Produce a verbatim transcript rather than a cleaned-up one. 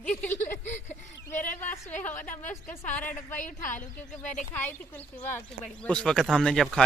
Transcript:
मेरे पास में हो ना, मैं उसका सारा डब्बा ही उठा लूं, क्योंकि मैंने खाई थी कुल्फी वहाँ की बड़ी। उस वक्त हमने जब खाई।